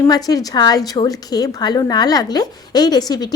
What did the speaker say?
মাছের ঝাল ঝোল খেয়ে ভালো না লাগলে এই রেসিপিটি।